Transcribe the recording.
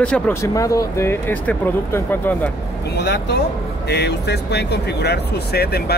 Precio aproximado de este producto, ¿en cuánto anda? Como dato, ustedes pueden configurar su set en